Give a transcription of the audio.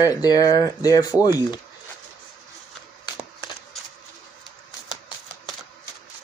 They're there for you.